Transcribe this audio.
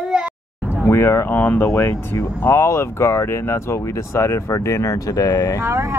We are on the way to Olive Garden. That's what we decided for dinner today.